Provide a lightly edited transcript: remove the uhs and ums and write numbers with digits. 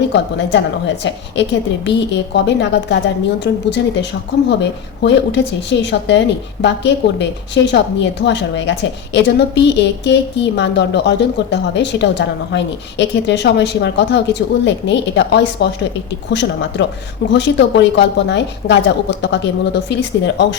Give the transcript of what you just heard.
পরিকল্পনায় জানানো হয়েছে। এক্ষেত্রে বিএ কবে নাগাদ গাজার নিয়ন্ত্রণ বুঝে নিতে সক্ষম হবে হয়ে উঠেছে সেই সত্যায়নই বা কে করবে সেই সব নিয়ে ধোঁয়াশা রয়ে গেছে। এজন্য পিএ কে কি মানদণ্ড অর্জন করতে হবে সেটাও জানানো হয়নি। এক্ষেত্রে সময়সীমার কথাও কিছু উল্লেখ নেই, এটা অস্পষ্ট একটি ঘোষণা মাত্র। ঘোষিত পরিকল্পনায় গাজা উপত্যকাকে মূলত ফিলিস্তিনের অংশ।